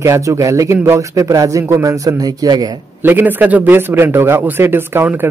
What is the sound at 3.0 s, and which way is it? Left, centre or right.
Speech, right.